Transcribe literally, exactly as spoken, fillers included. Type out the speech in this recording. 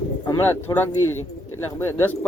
હમણાં થોડાક દી, કેટલા ખબર, દસ.